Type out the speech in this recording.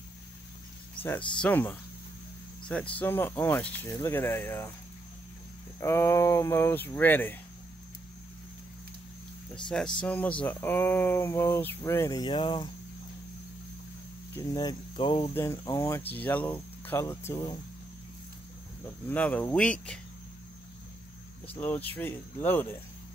Satsuma. Satsuma orange tree. Look at that, y'all. Almost ready. The Satsumas are almost ready, y'all. Getting that golden orange yellow color to them. Another week. This little tree is loaded.